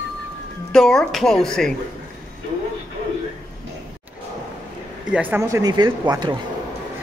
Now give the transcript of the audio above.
Door closing. Ya estamos en nivel 4.